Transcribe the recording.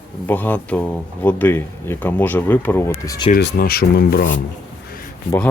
Багато води, яка може випаруватись через нашу мембрану. Багато.